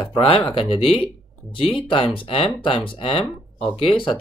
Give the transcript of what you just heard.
F prime akan jadi G times M times M. Okey,